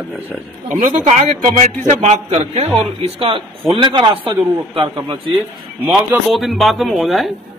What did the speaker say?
हमने तो कहा कि कमेटी से बात करके और इसका खोलने का रास्ता जरूर अख्तियार करना चाहिए। मुआवजा 2 दिन बाद में हो जाए।